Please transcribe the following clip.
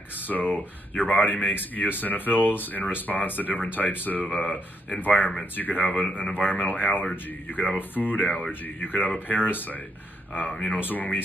So your body makes eosinophils in response to different types of environments. You could have an environmental allergy. You could have a food allergy. You could have a parasite. So when we